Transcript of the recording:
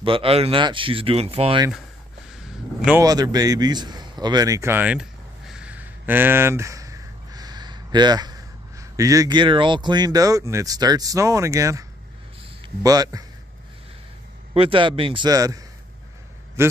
But other than that, she's doing fine. No other babies of any kind. And yeah, you get her all cleaned out and it starts snowing again. But with that being said, this